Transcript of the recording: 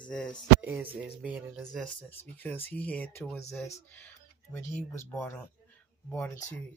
Exist as being in existence, because he had to exist when he was born into.